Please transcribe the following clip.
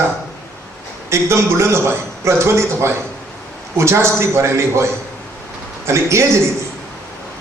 એકદમ બુલંદ હોય, પ્રજ્વલિત હોય, ઉજાસથી ભરેલી હોય. અને એ જ રીતે.